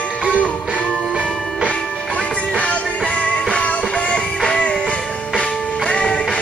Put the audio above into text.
You put your loving hand out, baby.